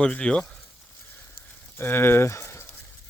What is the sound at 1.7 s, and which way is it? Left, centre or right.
Speech, left.